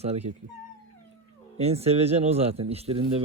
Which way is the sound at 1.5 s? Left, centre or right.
Right.